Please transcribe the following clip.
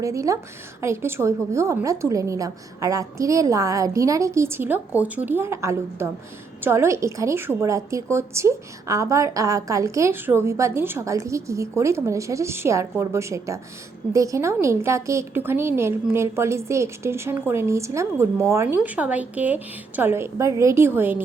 দিলাম আর একটু ছবি ফবিও আমরা তুলে নিলাম। আর রাত্রিরে ডিনারে কী ছিল? কচুরি আর আলুর দম। চলো এখানেই শুভরাত্রি করছি। আবার কালকে রবিবার দিন সকাল থেকে কী কী করি তোমাদের সাথে শেয়ার করব সেটা দেখে নাও। নেলটাকে একটুখানি নেল পলিশ দিয়ে এক্সটেনশন করে নিয়েছিলাম। গুড মর্নিং সবাইকে। চলো এবার রেডি হয়ে নিই।